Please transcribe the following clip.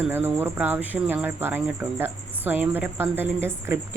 100 പ്രാവശ്യം ഞങ്ങൾ പറഞ്ഞിട്ടുണ്ട്. സ്വയംവരപ്പന്തലിന്റെ സ്ക്രിപ്റ്റ്.